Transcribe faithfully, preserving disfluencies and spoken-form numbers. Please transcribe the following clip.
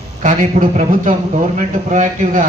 కానీ ఇప్పుడు ప్రభుత్వం, గవర్నమెంట్ ప్రొయాక్టివ్గా.